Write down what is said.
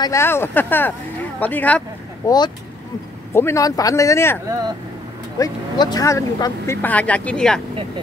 อีกแล้ว สวัสดีครับ โอ้ ผมไปนอนฝันเลยนะเนี่ย เฮ้ยรสชาติมันอยู่ตอนที่ปากอยากกินอีกอะ